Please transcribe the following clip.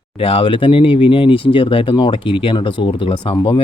രാവിലെ തന്നെ നെവിനെ അനീഷും ചെറുതായിട്ടൊന്ന് ഉടക്കിയിരിക്കുകയാണ് കേട്ടോ സുഹൃത്തുക്കളെ. സംഭവം.